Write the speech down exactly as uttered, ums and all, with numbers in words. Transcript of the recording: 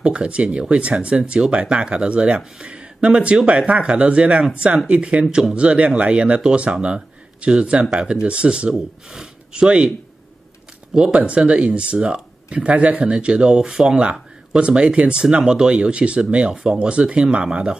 不可见油，会产生九百大卡的热量。那么九百大卡的热量占一天总热量来源的多少呢？就是占百分之四十五。所以，我本身的饮食啊，大家可能觉得我疯了，我怎么一天吃那么多油？其实没有疯，我是听妈妈的。